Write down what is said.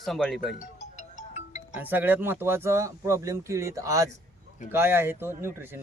सांभाळली पाहिजे. आणि सगळ्यात महत्त्वाचा प्रॉब्लेम केळीत आज काय आहे तो न्यूट्रिशन.